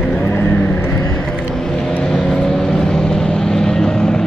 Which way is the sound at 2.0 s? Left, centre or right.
Centre.